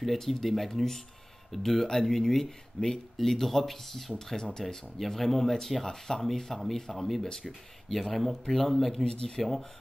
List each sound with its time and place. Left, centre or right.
0.0 s speech: centre
6.5 s speech: centre
8.1 s speech: centre
9.0 s speech: left
9.4 s speech: centre